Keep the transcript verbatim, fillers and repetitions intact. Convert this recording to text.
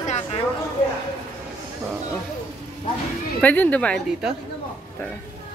Oo. Pwede dumaan dito? Tara.